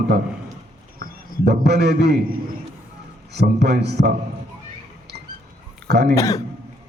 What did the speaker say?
ఉంటారు. డబ్బు అనేది సంపాదిస్తారు, కానీ.